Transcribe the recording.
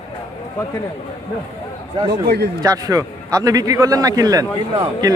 400। আপনি বিক্রি করলেন না কিনলেন?